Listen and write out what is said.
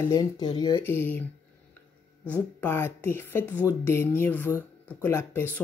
À l'intérieur et vous partez, faites vos derniers vœux pour que la personne.